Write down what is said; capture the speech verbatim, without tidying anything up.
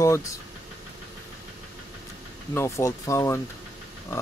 Codes, no fault found.